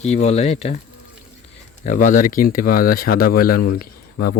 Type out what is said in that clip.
কি বলে এটা, বাজারে কিনতে পাওয়া যায় সাদা ব্রয়লার মুরগি বা।